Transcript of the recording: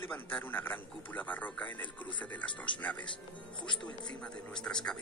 Levantar una gran cúpula barroca en el cruce de las dos naves, justo encima de nuestras cabezas.